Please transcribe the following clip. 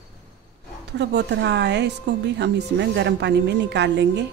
थोड़ा बहुत रहा है, इसको भी हम इसमें गर्म पानी में निकाल लेंगे।